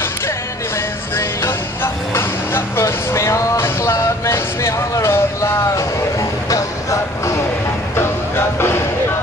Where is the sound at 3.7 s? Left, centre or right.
Left.